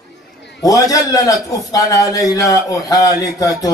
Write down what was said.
وجللت أفقنا ليلاء حالكة.